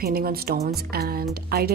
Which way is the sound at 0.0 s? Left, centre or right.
Right.